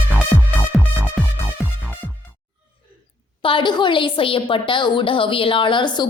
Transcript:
படுகொலை செய்யப்பட்ட ஊடகவியலாளர்.